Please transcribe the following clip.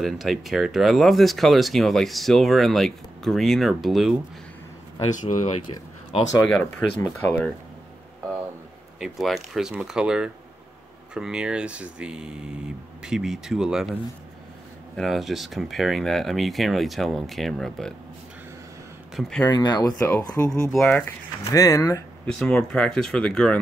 Type character. I love this color scheme of like silver and like green or blue. I just really like it. Also, I got a Prismacolor, a black Prismacolor Premier. This is the PB211, and I was just comparing that. I mean, you can't really tell on camera, but comparing that with the Ohuhu black. Then, just some more practice for the Gurren.